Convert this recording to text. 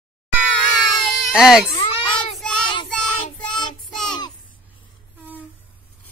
X. X, X, X, X, X.